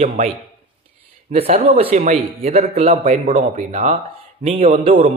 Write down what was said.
My. இந்த சர்வவசிய my எதற்கெல்லாம் பயன்படும் அப்படின்னா, நீங்கள் வந்து ஒரு